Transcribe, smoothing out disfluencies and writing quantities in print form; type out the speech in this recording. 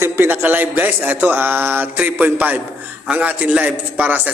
Pinaka-live guys, ito 3.5 ang ating live para sa